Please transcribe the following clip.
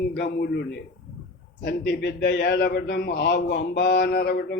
గములు. చంటి బిడ్డ ఏడవటం, ఆవు అంబానరవటం.